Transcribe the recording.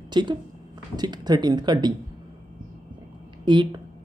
ठीक है, ठीक, 13th का डी। ईट।